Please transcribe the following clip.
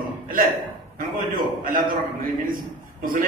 അല്ലേ? നമുക്ക് പറ്റുമോ? അല്ലാത്തവർക്ക് മീൻസ് മുസ്ലിം.